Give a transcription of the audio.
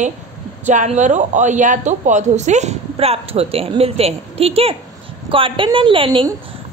जानवरों और या तो पौधों से प्राप्त होते हैं, मिलते हैं, ठीक है। Cotton and linen.